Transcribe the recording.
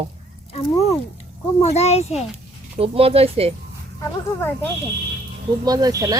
আম্মু, খুব মজা হয়েছে। খুব মজা হয়েছে। আমার খুব মজা হয়েছে। খুব মজা হয়েছে না?